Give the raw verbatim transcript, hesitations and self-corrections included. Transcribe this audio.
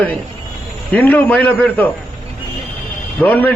ఇండ్లు మహిళ పేరుతో గవర్నమెంట్.